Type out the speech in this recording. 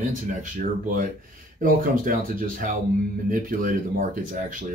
Into next year, but it all comes down to just how manipulated the markets actually